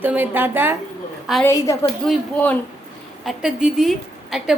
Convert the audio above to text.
তোমার দাদা, আর এই দেখো দুই বোন, একটা দিদি একটা।